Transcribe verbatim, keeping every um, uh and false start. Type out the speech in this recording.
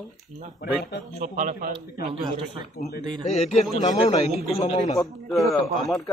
এই, এটি একটু নামাও না, এটি একটু নামাও না। আমার।